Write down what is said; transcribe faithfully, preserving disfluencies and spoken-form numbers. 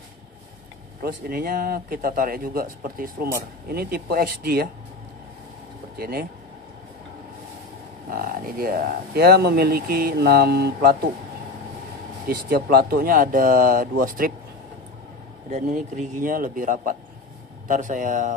Terus ininya kita tarik juga seperti strummer. Ini tipe X D ya. Seperti ini. Nah, ini dia. Dia memiliki enam platu. Di setiap platunya ada dua strip. Dan ini geriginya lebih rapat. Ntar saya